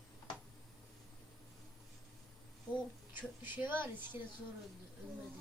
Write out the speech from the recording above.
O şey var, iskelet zor öldü. Ölmedi.